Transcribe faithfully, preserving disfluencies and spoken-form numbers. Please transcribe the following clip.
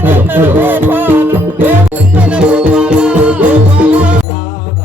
Gopala.